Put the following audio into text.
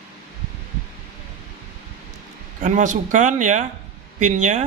Akan masukkan ya pinnya.